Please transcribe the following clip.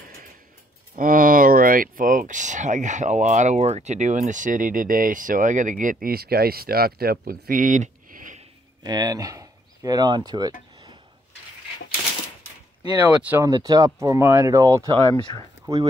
All right, folks, I got a lot of work to do in the city today, so I got to get these guys stocked up with feed and get on to it. You know, it's on the top of our mind at all times. We